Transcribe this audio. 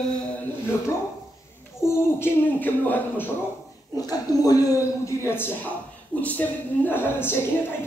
le plan، وكي نكملوا هذا المشروع نقدموه لمديريه الصحة وتستفيد منه ساكنة.